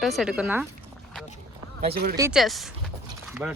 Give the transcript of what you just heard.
Photos എടുക്കുന്ന teachers.